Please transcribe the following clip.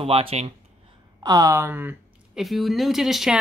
For watching. If you're new to this channel,